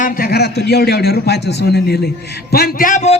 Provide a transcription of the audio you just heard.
आमच्या घरातून एवढ्या एवढ्या रुपयाचं सोनं नेलंय, पण त्या.